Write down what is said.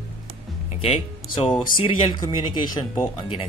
Okay? So, serial communication po ang ginagamit.